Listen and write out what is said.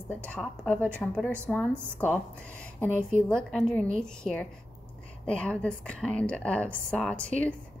The top of a trumpeter swan's skull, and if you look underneath here, they have this kind of sawtooth.